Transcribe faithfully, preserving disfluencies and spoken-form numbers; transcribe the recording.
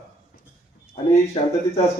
आणि शांततेचा.